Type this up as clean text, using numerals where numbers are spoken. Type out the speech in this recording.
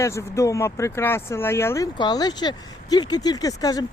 Теж вдома прикрасила ялинку, але ще тільки-тільки, скажімо.